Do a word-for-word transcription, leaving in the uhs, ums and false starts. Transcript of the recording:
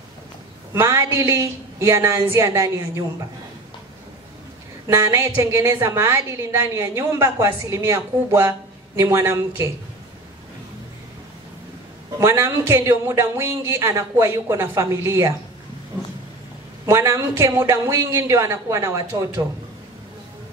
Maadili yanaanzia ndani ya nyumba, na anayetengeneza maadili ndani ya nyumba kwa asilimia kubwa ni mwanamke. Mwanamke ndio muda mwingi anakuwa yuko na familia. Mwanamke muda mwingi ndio anakuwa na watoto.